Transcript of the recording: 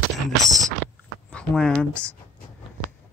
And this plant.